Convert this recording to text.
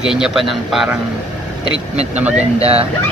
Bigyan niya pa ng parang treatment na maganda.